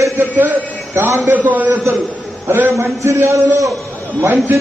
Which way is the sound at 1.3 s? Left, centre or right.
Right.